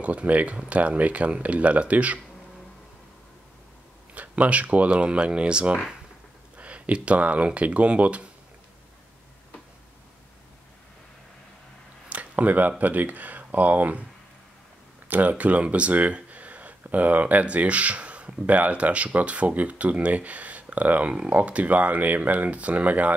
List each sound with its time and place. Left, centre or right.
0.0 s speech: right
4.1 s speech: right
12.1 s speech: right
15.0 s speech: right